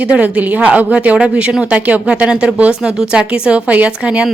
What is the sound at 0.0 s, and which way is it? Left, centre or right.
Speech, right.